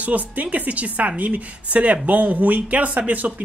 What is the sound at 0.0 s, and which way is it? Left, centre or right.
A woman's voice, right.